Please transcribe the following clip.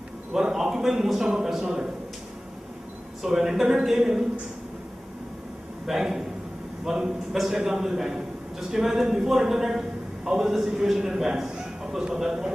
Were occupying most of our personal life. So when internet came in, banking, one best example is banking. Just imagine before internet, how was the situation in banks? Of course, for that.